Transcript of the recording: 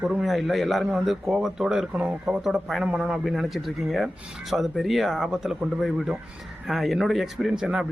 பொறுமையாக இல்லை. எல்லாருமே வந்து கோபத்தோடு இருக்கணும், கோபத்தோட பயணம் பண்ணணும் அப்படின்னு நினச்சிட்டு இருக்கீங்க. ஸோ அது பெரிய ஆபத்தில் கொண்டு போய் விடும். என்னுடைய எக்ஸ்பீரியன்ஸ் என்ன.